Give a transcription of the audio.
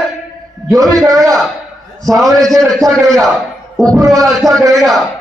जो भी करेगा सांवरे सेठ अच्छा करेगा, ऊपर वाला अच्छा करेगा।